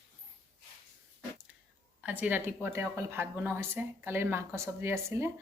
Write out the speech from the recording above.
আজি ৰাতিপুৱাতে অকল ভাত বনোৱা হৈছে, কালিৰ মাংস চব্জি আছিলে।